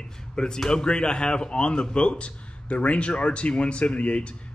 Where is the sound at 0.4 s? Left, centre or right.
Centre.